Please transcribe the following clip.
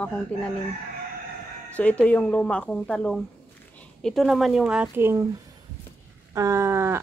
Akong tinanim. So ito yung luma akong talong. Ito naman yung aking